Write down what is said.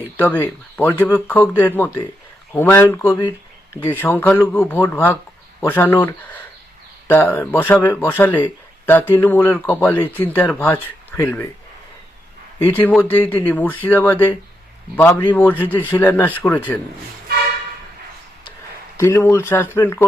তবে পর্যবেক্ষকদের মতে হুমায়ুন কবির যে সংখ্যালঘু ভোট ভাগ বসানোর তা বসালে তা তৃণমূলের কপালে চিন্তার ভাঁজ ফেলবে। ইতিমধ্যেই তিনি মুর্শিদাবাদে বাবরি মসজিদের শিলান্যাস করেছেন। তৃণমূল সাসপেন্ড।